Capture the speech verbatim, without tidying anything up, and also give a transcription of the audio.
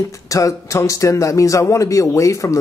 Tungsten, that means I want to be away from the